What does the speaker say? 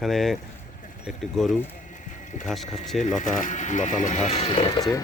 এখানে একটি গরু ঘাস খাচ্ছে, লতানো ঘাস খাচ্ছে।